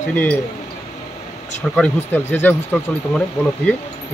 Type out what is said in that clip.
Chini sorkari hostel, je je hostel choli tongmani bono twi.